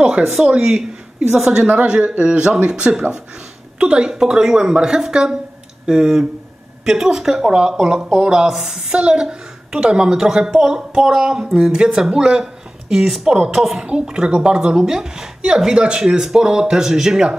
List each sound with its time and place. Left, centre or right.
0.0 s a woman's voice: centre
1.7 s a woman's voice: right; by 13.7 s centre
13.7 s a woman's voice: centre